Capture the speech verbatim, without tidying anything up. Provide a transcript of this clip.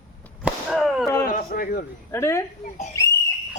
Ready.